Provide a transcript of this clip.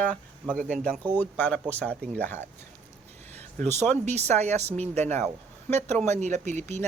Magagandang code para po sa ating lahat. Luzon, Visayas, Mindanao, Metro Manila, Pilipinas.